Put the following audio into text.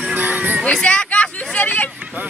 Wisa ka suseni.